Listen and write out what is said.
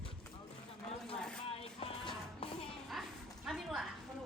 มาพี่หลวง